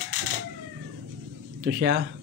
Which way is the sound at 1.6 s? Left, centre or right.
Right.